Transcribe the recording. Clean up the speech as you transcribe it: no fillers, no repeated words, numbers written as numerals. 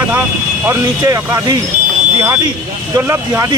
था और नीचे अपराधी जिहादी जो लव जिहादी।